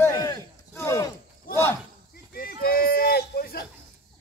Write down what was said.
Three, two, one.